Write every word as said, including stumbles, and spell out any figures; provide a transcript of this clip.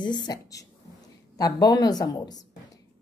E sete. Tá bom, meus amores?